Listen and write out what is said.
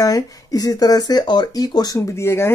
हैं इसी तरह से, और ई क्वेश्चन भी दिए गए हैं।